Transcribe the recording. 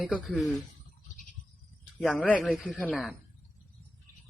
นี่ก็คือ อย่างแรกเลยคือขนาด